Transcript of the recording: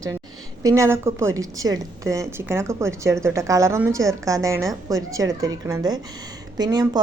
പിന്നെ അതൊക്കെ പൊരിച്ചെടുത്ത് ചിക്കനൊക്കെ പൊരിച്ചെടുത്തു കേട്ടോ. കളറൊന്നും ചേർക്കാതെയാണ് പൊരിച്ചെടുത്തിരിക്കുന്നത്. പിന്നെ ഞാൻ